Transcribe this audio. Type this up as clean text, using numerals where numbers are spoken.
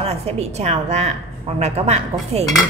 Là sẽ bị trào ra, hoặc là các bạn có thể.